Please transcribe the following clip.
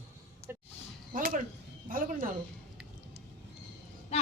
ভালো করে, ভালো করে নাড়ো।